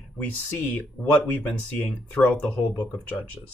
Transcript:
We see what we've been seeing throughout the whole book of Judges.